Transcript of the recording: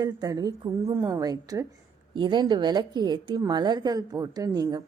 தடவி குங்குமம் வைத்து 2 விளக்கு ஏற்றி மலர்கள் போட்டு நீங்கள்.